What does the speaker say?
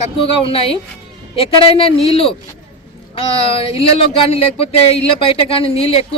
తక్కువగా ఉన్నాయి. ఎక్కడైనా నీళ్లు ఇళ్లలో కానీ లేకపోతే ఇళ్ళ బయట కానీ నీళ్ళు ఎక్కువ.